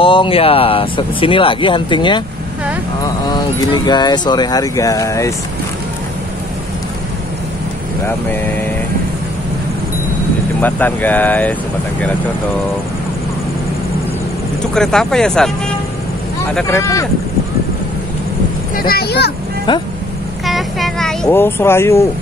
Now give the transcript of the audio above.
Ya, sini lagi huntingnya. Hah? Oh, gini guys, sore hari guys. Rame. Ini jembatan guys, jembatan Kiaracondong. Itu kereta apa ya, San? Ada kereta ya? Serayu. Hah? Kereta Serayu. Oh, Serayu.